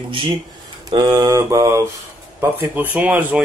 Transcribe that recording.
Bougies, pas précaution, elles ont